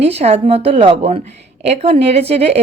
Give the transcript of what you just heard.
স্বাদ মতো লবণ। এখন নেড়েচেড়ে।